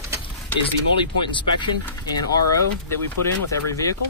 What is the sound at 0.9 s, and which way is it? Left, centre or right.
Speech, centre.